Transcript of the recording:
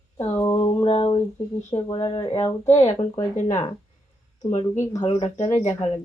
তো আমরা ওই চিকিৎসা করার এওতে এখন কয় যে না, তোমার রুগী ভালো ডাক্তারে দেখা লাগবে।